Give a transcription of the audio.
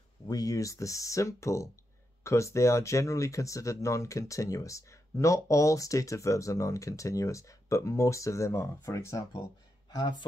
We use the simple because they are generally considered non-continuous. Not all stative verbs are non-continuous, but most of them are. For example, have.